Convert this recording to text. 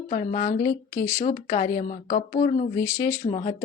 પણ માંગલિક કે શુભ કાર્યમાં કપૂરનું વિશેષ મહત્વ.